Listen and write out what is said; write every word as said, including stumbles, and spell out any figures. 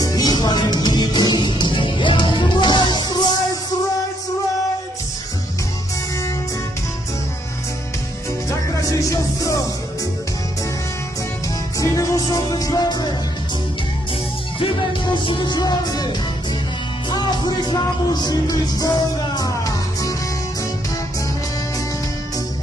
I paniki. Yes, rights, rights, rights, rights. Tak, bracie i siostro, Chiny muszą być wolne. Tybet musi być wolny. Afryka musi być wolna.